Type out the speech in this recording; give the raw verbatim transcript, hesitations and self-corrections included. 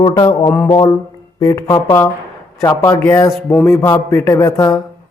ওঠা, অম্বল, পেট ফাঁপা, চাপা গ্যাস, বমি ভাব, পেটে ব্যথা।